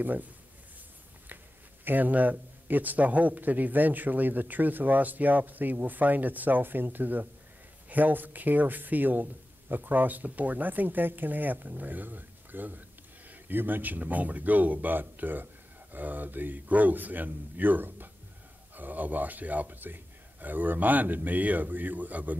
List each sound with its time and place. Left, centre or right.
0.0 s speech: right
1.9 s speech: right